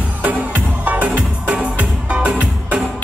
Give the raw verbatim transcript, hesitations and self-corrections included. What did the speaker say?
(no speech)